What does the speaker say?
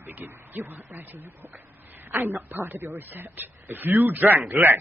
Begin. You aren't writing your book. I'm not part of your research. If you drank less,